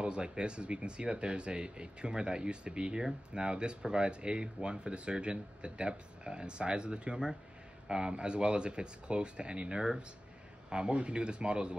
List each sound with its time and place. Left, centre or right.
0.0 s speech: right